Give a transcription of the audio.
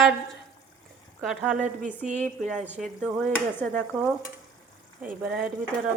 আর কাঁঠালের বিচি প্রায় সেদ্ধ হয়ে গেছে দেখো। এইবার এর ভিতর।